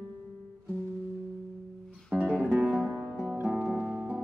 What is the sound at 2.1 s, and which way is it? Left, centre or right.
Music, right.